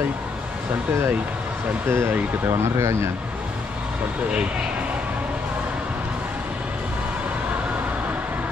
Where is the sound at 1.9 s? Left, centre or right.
Right.